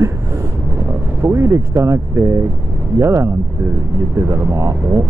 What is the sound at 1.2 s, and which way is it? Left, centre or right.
Speech, right.